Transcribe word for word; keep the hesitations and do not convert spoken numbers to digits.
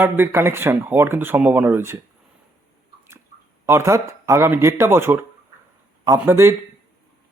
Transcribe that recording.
Connection হওয়ার কিন্তু সম্ভাবনা রয়েছে। অর্থাৎ আগামী দেড়টা বছর আপনাদের।